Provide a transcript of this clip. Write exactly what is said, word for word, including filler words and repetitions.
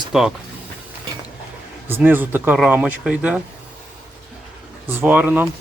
Так. Знизу така рамочка йде зварена.